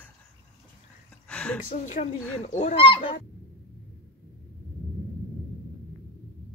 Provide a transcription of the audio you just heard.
Ik denk, soms kan die geen oor afbijten.